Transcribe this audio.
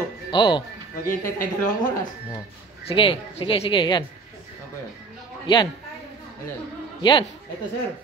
Oo. Maghihintay tayo 2 oras. Oh. Sige, sige, sige, yan. Ano ba yan? Yan. Alin? Yan. Ito, sir.